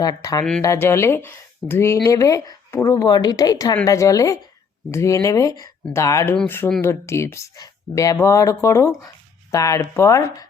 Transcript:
ঠান্ডা জলে ধুয়ে নেবে, পুরো বডিটাই ঠান্ডা জলে ধুয়ে নেবে। দারুণ সুন্দর টিপস, ব্যবহার করো, তারপর।